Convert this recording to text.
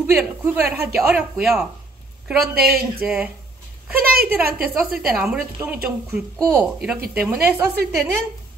구별하기 어렵고요. 그런데 이제 큰 아이들한테 썼을 때는 아무래도 똥이 좀 굵고 이렇기 때문에 썼을 때는